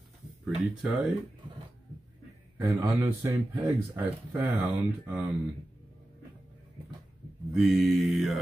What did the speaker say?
Pretty tight. And on those same pegs, I found the